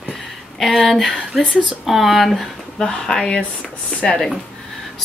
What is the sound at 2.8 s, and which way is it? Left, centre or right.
Speech, centre.